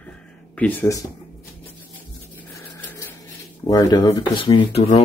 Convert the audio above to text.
pieces. Why though? Because we need to roll.